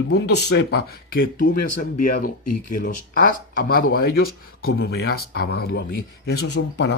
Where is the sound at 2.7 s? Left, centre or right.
Left.